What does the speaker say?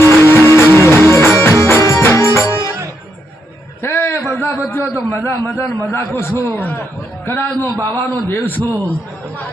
હે પ્રજાપતિઓ, તો મજા મજા ને મજા છું. કદાચ હું બાવાનો દેવ છું.